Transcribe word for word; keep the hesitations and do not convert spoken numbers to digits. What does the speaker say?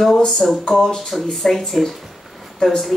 So gorge till you're sated. Those.